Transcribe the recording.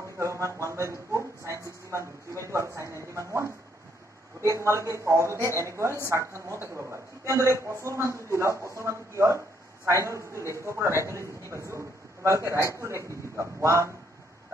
45ৰ মান 1 by root 2, sin 60 মান √3 by 2 আৰু sin 90 মান 1। গতিকে তোমালোকে সহজতে এনেকৈ চাৰ্টখন মনত ৰাখিব পাৰা। ঠিক তেনেদৰে কছৰ মানটো যদি ওলাও, কছৰ মানটো কি হয়? চাইনৰ যিটো লেফ্টৰ পৰা ৰাইটলৈ যিখিনি পাইছো, তোমালোকে right to left লিখি দিবা 1।